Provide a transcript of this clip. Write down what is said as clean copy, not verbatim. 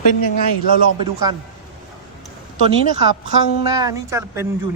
เป็นยังไงเราลองไปดูกัน ตัวนี้นะครับข้างหน้านี่จะเป็นอยู่